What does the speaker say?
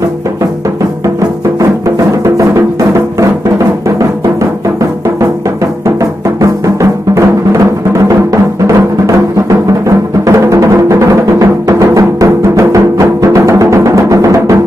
(no speech)